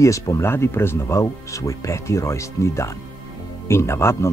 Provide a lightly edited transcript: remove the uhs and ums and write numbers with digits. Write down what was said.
Je spomladi praznoval svoj peti rojstni dan. In navadno.